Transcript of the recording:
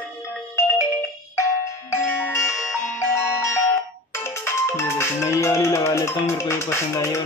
ये देखो मैं ये वाली लगा लेता हूँ, मेरे को ये पसंद आई है।